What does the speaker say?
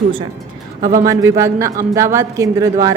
છે. હવામાન વિભાગના અમદાવાદ કેન્દ્ર દ્વારા.